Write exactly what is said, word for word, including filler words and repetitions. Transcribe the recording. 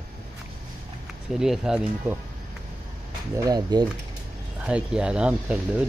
चलिए साहब, इनको ज़रा देर है कि आराम कर लो।